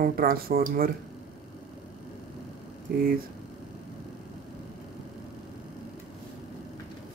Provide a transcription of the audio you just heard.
Transformer is.